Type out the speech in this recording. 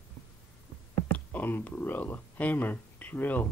Umbrella, hammer, drill.